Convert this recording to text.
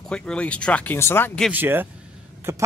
Quick release tracking. So that gives you capacity.